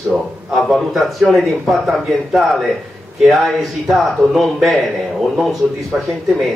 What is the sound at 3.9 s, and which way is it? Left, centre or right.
Speech, centre.